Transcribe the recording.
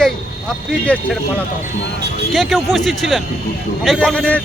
আপনি দেশ ছেড়ে পালাতে হবে। কে কে উপস্থিত ছিলেন এই এখানে?